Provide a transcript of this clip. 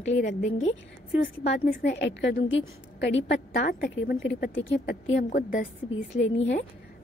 के लिए रख देंगे। फिर उसके बाद मैं इसमें ऐड कर दूंगी कड़ी पत्ता। तकरीबन कड़ी पत्ते की पत्ती हमको 10 से 20 लेनी है।